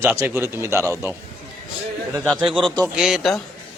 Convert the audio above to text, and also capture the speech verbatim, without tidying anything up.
যাচাই করে তুমি দাঁড়াও, দাও এটা যাচাই করো তো কে এটা।